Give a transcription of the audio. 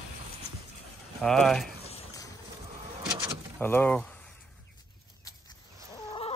Hi. Hello.